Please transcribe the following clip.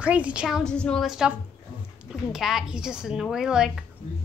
Crazy challenges and all that stuff. Fucking cat, he's just annoyed, like.